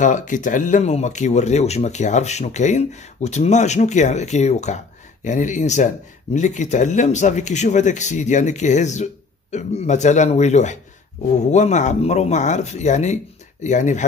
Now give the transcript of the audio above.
كيتعلم وما كيوريوش، ما كيعرف شنو كاين، وتما شنو كيوقع. يعني الإنسان ملي كيتعلم صافي كيشوف هذاك السيد يعني كيهز مثلا ويلوح، وهو ما عمره ما عارف يعني بحال.